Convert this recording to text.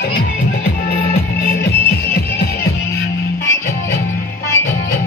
(no speech)